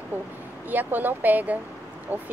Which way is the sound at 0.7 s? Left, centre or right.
Right.